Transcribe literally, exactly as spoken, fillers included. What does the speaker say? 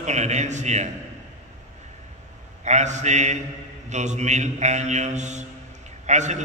Con la herencia. Hace dos mil años, hace